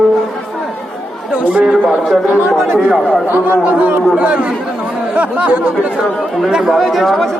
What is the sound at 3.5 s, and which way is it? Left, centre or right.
Speech, right.